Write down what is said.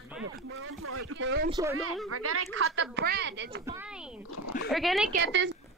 My arm's right, no. We're gonna cut the bread. It's fine. We're gonna get this.